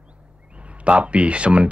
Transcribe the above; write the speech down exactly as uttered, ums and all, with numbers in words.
Tapi sementara